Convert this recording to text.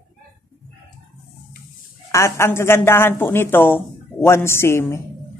At ang kagandahan po nito, one SIM.